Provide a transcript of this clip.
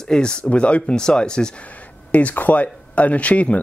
Is with open sights is quite an achievement.